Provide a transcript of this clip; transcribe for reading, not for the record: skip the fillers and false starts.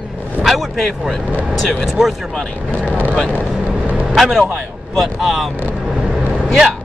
I would pay for it, too. It's worth your money. But I'm in Ohio. But, yeah.